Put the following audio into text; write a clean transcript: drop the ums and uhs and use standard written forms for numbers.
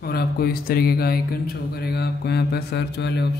और आपको इस तरीके का आइकन शो करेगा। आपको यहाँ पर सर्च वाले ऑप्शन।